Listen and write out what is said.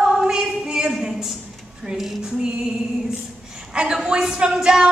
Me feel it, pretty please. And a voice from down.